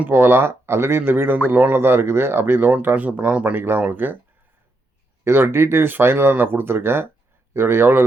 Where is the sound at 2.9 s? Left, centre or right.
Right.